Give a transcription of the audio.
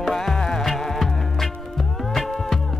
Why.